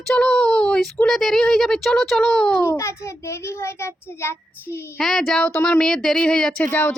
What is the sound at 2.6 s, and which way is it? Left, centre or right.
A child's voice, left.